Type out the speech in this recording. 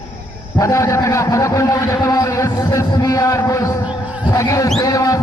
10వ జతగా 11వ జత వారు ఎస్ఎస్విఆర్ బుల్స్ సగిలి శ్రీనివాస.